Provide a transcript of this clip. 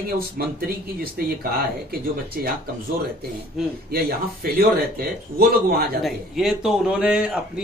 उस मंत्री की जिसने ये कहा है कि जो बच्चे यहाँ कमजोर रहते हैं या यहाँ फेल्योर रहते हैं वो लोग वहां जाते हैं। ये तो उन्होंने अपनी।